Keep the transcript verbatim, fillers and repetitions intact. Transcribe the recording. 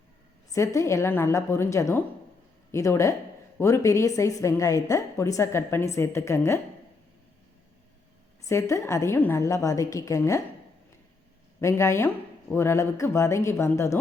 சேர்த்து எல்லாம் நல்லா பொரிஞ்சதும் இதோட ஒரு பெரிய சைஸ் வெங்காயத்தை பொடிசாக கட் பண்ணி சேர்த்துக்கங்க. சேர்த்து அதையும் நல்லா வதக்கிக்கங்க. வெங்காயம் ஓரளவுக்கு வதங்கி வந்ததும்.